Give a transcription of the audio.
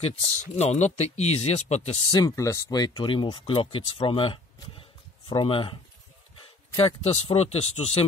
It's no, not the easiest, but the simplest way to remove glochids from a cactus fruit is to